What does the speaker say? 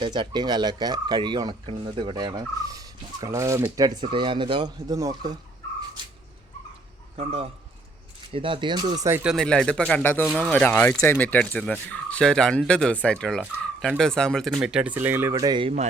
ചട്ടിയും കലൊക്കെ കഴുകി ഉണക്കുന്നത് ഇവിടെയാണ്. മക്കൾ മിറ്റടിച്ചിട്ട് ഞാനിതോ ഇത് നോക്ക്, കണ്ടോ, ഇത് അധികം ദിവസമായിട്ടൊന്നുമില്ല. ഇതിപ്പോൾ കണ്ടാൽ തോന്നും ഒരാഴ്ചയായി മിറ്റടിച്ചത്. പക്ഷേ 2 ദിവസമായിട്ടുള്ളൂ. 2 ദിവസം ആകുമ്പോഴത്തേനും മിറ്റടിച്ചില്ലെങ്കിൽ ഇവിടെ ഈ